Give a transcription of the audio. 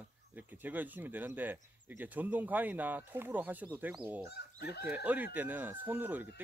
이렇게 제거해 주시면 되는데, 이렇게 전동 가위나 톱으로 하셔도 되고, 이렇게 어릴 때는 손으로 이렇게.